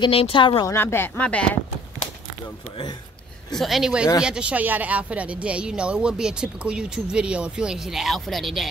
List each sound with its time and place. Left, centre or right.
0.0 s speech: left
0.7 s speech: left; by 1.6 s centre
3.5 s a woman's voice: centre